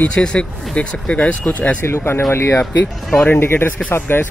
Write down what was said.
पीछे से देख सकते हैं गाइस कुछ ऐसी लुक आने वाली है आपकी। और इंडिकेटर्स के साथ गाइस।